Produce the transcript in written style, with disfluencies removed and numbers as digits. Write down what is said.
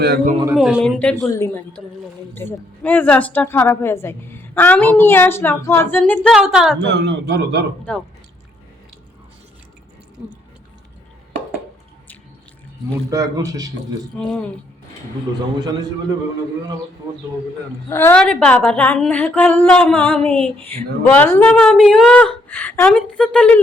একদম মানে মোমেন্টের গুল্লি মারি তোমার মোমেন্টের মেজাজটা খারাপ হয়ে যায়। আমি নিয়ে আসলাম খাওয়ার জন্য, দাও তাড়াতাড়ি। না না, ধরো ধরো। দাও। মুডটা একদম শেষ করে দিয়েছে। দুটো চামচ আনেছি বলে বেগুন গুলো না তোমার দেবো বলে আমি। আরে বাবা, রান্না করলাম আমি, বললাম আমি, ও আমি তো তাহলে।